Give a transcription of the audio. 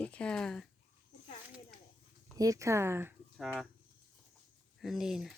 เฮ็ดค่ะ เฮ็ดค่ะ ชา อันนี้นะ